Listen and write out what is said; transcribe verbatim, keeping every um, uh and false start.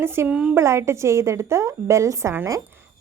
സിമ്പിളായിട്ട് ചെയ്തെടുത്ത ബെൽസാണ്.